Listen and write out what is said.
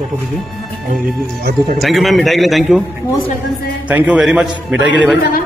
Thank you ma'am, मिठाई के लिए thank you. Most welcome sir. Thank you very much मिठाई के लिए भाई।